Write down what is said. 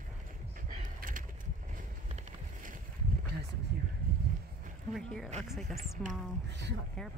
Can I sit with you? Over here it looks like a small airport.